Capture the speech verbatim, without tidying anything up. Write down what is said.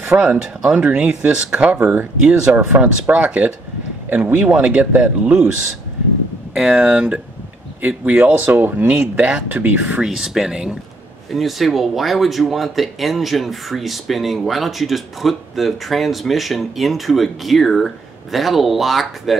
Front, underneath this cover, is our front sprocket, and we want to get that loose, and it, we also need that to be free spinning. And you say, well, why would you want the engine free spinning? Why don't you just put the transmission into a gear? That'll lock that.